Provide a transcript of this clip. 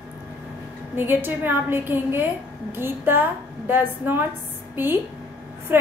Negative में आप लिखेंगे Geeta does not speak French.